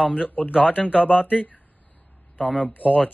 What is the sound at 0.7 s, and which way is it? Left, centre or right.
Speech, right.